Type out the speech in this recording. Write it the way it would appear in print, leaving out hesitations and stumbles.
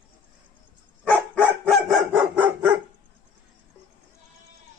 (no speech)